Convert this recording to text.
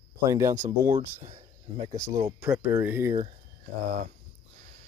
Plane down some boards and make us a little prep area here.